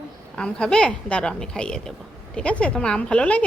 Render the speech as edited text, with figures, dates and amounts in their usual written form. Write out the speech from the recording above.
আম খাবে? দাঁড়াও, আমি খাইয়ে দেবো, ঠিক আছে? তোমার আম ভালো লাগে?